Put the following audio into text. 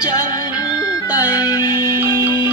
Trắng tay.